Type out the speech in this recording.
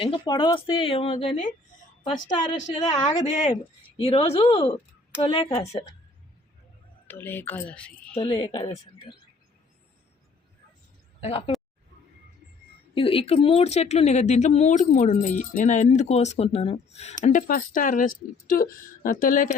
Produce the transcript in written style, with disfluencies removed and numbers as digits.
ఇంకా పొడవు వస్తాయో ఏమో కానీ ఫస్ట్ హార్వెస్ట్ కదా, ఆగదే. ఈరోజు తొలేకాశ. తొలి ఏకాదశి. తొలి ఏకాదశి అంటారు. అక్కడ ఇక్కడ మూడు చెట్లు ఉన్నాయి కదా, దీంట్లో మూడుకి మూడు ఉన్నాయి. నేను అవన్నీ కోసుకుంటున్నాను. అంటే ఫస్ట్ హార్వెస్ట్ తొలి.